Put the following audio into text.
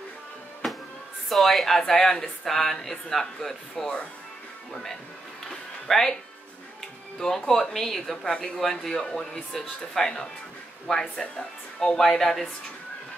Soy, as I understand, is not good for women, right? Don't quote me, you could probably go and do your own research to find out why I said that or why that is true.